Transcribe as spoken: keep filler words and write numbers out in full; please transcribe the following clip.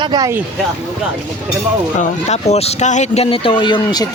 Lagay. Oh, tapos kahit ganito yung